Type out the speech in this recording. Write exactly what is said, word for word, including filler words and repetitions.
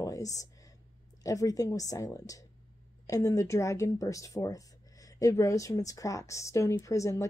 Noise. Everything was silent. And then the dragon burst forth. It rose from its cracked, stony prison like